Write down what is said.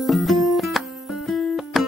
(no speech)